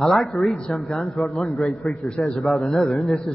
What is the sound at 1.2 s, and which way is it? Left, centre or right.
Speech, centre.